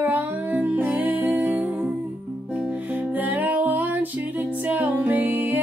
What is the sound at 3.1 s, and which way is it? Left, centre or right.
Music, right.